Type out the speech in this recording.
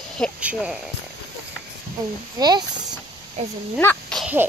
Kitchen. And this is a nut cake.